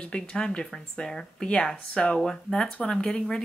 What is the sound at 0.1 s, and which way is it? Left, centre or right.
Speech, centre.